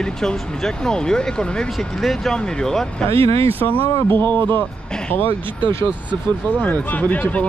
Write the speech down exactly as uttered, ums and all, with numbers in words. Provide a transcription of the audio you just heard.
Gelip çalışmayacak. Ne oluyor? Ekonomiye bir şekilde can veriyorlar. Yani yine insanlar var bu havada. Hava cidden şu an sıfır falan, evet, sıfır iki falan.